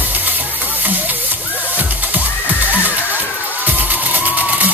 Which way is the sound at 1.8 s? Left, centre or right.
Right.